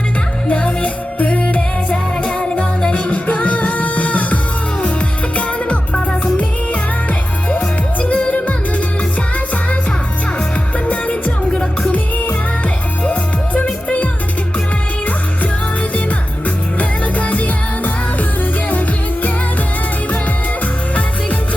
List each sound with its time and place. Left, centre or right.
0.4 s music: left
2.4 s music: centre
2.9 s music: left
8.0 s music: left
10.8 s music: left
13.1 s music: left
16.7 s music: left